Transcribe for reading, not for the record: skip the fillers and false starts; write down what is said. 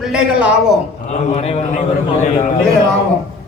பிள்ளைகள் ஆவோம். பிள்ளைகள் ஆவோம்.